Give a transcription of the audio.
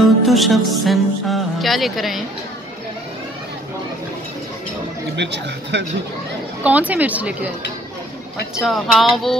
क्या लेकर आए हैं? मिर्च खाता है। कौन सी मिर्च लेके आए? अच्छा हाँ, वो।